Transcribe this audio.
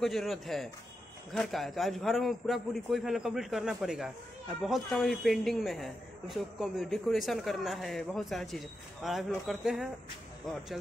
को ज़रूरत है घर का, तो आज घर में पूरा पूरी कोई फाइनल कंप्लीट करना पड़ेगा। और बहुत काम अभी पेंडिंग में है, उसको डेकोरेशन करना है, बहुत सारा चीज़। और आज हम लोग करते हैं और चल।